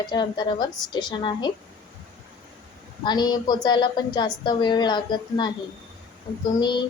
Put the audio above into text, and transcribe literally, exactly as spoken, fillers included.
अंतरावर स्टेशन आहे आणि पोचायला पण जास्त वेळ लागत नाही. पण तुम्ही.